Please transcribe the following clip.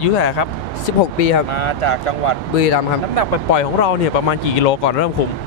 อายุเท่าไหร่ครับ 16 ปีครับ มาจากจังหวัด บุรีรัมย์ครับ น้ำหนักปล่อยๆของเราเนี่ยประมาณกี่กิโลก่อนเริ่มคุม?